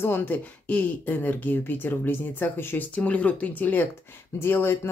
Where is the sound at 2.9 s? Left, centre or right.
Left.